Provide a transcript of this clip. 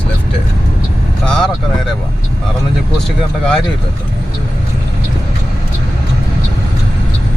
Left. കാറൊക്കെ നേരെ പോവാം. കാറൊന്നും ചെക്ക് പോസ്റ്റിൽ കയറേണ്ട കാര്യമില്ലല്ലോ.